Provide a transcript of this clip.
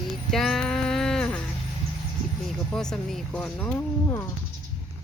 จ้า คลิปนี้ก็พอส่ำนี้ก่อนเนาะ